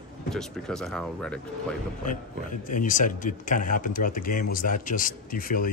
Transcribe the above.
Just because of how Reddick played the play. Yeah. And you said it kind of happened throughout the game. Was that just, do you feel